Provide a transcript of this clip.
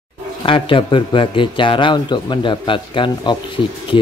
Ada berbagai cara untuk mendapatkan oksigen.